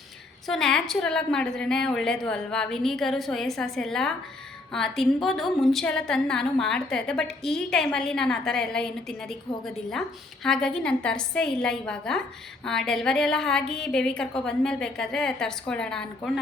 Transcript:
So ನ್ಯಾಚುರಲಾಗಿ ಮಾಡಿದ್ರೇ ಒಳ್ಳೆಯದು ಅಲ್ವಾ? Vinegar, soya sauce ಎಲ್ಲ ತಿನ್ಬೋದು. ಮುಂಚೆ ಎಲ್ಲ ತಂದು ನಾನು ಮಾಡ್ತಾಯಿದ್ದೆ. ಬಟ್ ಈ ಟೈಮಲ್ಲಿ ನಾನು ಆ ಥರ ಎಲ್ಲ ಏನು ತಿನ್ನೋದಕ್ಕೆ ಹೋಗೋದಿಲ್ಲ. ಹಾಗಾಗಿ ನಾನು ತರಿಸೇ ಇಲ್ಲ ಇವಾಗ. ಡೆಲಿವರಿ ಎಲ್ಲ ಆಗಿ ಬೇಬಿ ಕರ್ಕೊ ಬಂದಮೇಲೆ ಬೇಕಾದರೆ ತರಿಸ್ಕೊಳ್ಳೋಣ ಅಂದ್ಕೊಂಡು.